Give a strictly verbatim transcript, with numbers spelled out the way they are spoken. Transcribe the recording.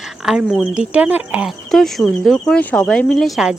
আর মন্দিরটা না এত সুন্দর করে সবাই মিলে সাজিয়ে।